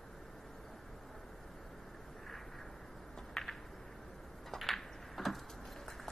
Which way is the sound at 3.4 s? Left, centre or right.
Centre.